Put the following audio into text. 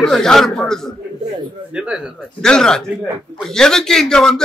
யாரு ப்ரொடியூசர்? தில்ராஜ். இப்ப எதுக்கு இங்க வந்து?